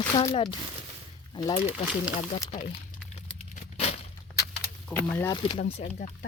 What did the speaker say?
Salad. Ang layo kasi ni Agata eh. Kung malapit lang si Agata.